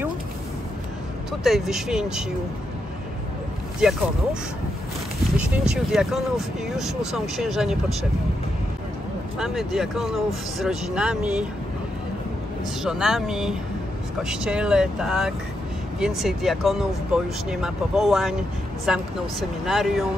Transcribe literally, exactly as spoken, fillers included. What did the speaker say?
Tutaj wyświęcił diakonów. Wyświęcił diakonów i już mu są księża niepotrzebni. Mamy diakonów z rodzinami, z żonami w kościele, tak. Więcej diakonów, bo już nie ma powołań. Zamknął seminarium.